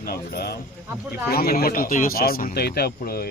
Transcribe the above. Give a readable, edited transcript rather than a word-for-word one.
కూడా ఇప్పుడు మామూలు మూటలతో యూస్ చేస్తాను. అయితే అప్పుడు.